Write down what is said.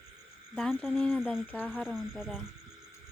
దాంట్లోనైనా దానికి ఆహారం ఉంటుందా?